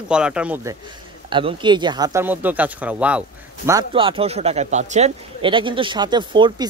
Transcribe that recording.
গলাটার মধ্যে এবং কি এই যে হাতার মধ্যেও কাজ করা। ওয়াও, মাত্র 1800 টাকায় পাচ্ছেন। এটা কিন্তু সাথে 4 পিস।